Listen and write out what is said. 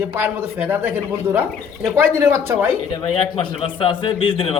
পায়ের মধ্যে ফেদা দেখেন বন্ধুরা, এটা কয়দিনের বাচ্চা ভাই? এটা ভাই 1 মাসের বাচ্চা আছে, 20 দিনের।